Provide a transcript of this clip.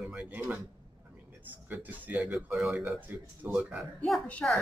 My game, and I mean, it's good to see a good player like that to look at. Yeah, for sure.